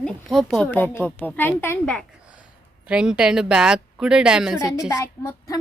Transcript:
Front and back. Front and back కూడా diamonds వచ్చేసి. Back మొత్తం.